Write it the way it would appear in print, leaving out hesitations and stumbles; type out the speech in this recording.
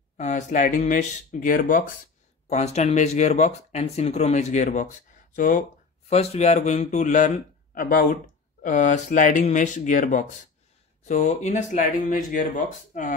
Sliding mesh gearbox, constant mesh gearbox and synchromesh gearbox. So first we are going to learn about sliding mesh gearbox. So in a sliding mesh gearbox,